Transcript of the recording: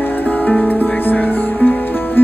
Makes sense.